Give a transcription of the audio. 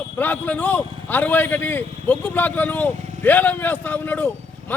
బ్లాకులను 61 బొగ్గు బ్లాకులను వేలం వేస్తా ఉన్నాడు.